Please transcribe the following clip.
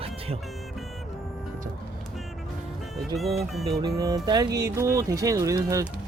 같아요. 그죠? 그래가지고 근데 우리는 딸기도 대신 우리는.